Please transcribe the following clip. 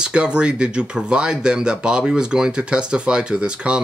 Discovery did you provide them that Bobby was going to testify to this comment?